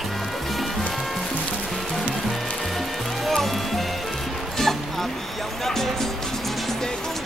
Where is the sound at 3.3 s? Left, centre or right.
Centre.